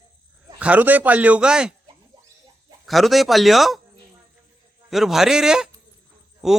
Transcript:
खारुताई पाल्ली हो काय? खारुताई पाल्ली हो यार, भारी रे. ओ.